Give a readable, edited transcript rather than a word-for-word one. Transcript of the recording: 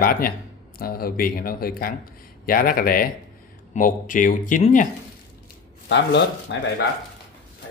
Bass nha, nó hơi viền nó hơi cắn, giá rất là rẻ, 1,9 triệu nha, 8 lớp máy bypass.